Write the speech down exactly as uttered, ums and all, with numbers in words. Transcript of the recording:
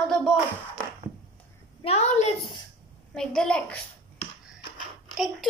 The bob. Now let's make the legs. Take two.